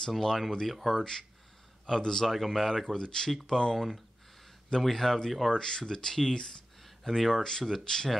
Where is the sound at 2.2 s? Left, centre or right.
Centre.